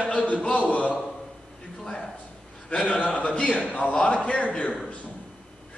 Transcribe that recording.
Ugly blow up, you collapse. And again, a lot of caregivers.